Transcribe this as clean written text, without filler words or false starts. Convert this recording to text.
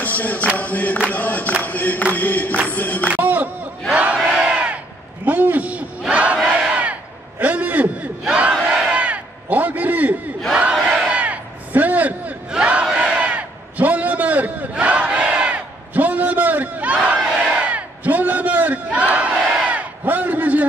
Muş, Elih, Agirî, Sêrt, Colemêrg, Colemêrg, Colemêrg, her bijî.